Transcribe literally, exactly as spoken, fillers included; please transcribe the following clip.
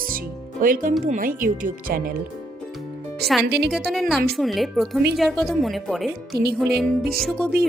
Welcome to my YouTube channel. শান্তিনিকেতনের নাম শুনলে প্রথমেই যার কথা মনে পড়ে তিনি হলেন বিশ্বকবি।